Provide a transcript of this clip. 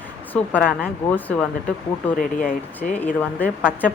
சூப்பரான கோஸு வந்துட்டு கூட்டும் ரெடி ஆயிடுச்சு. இது வந்து பச்சை.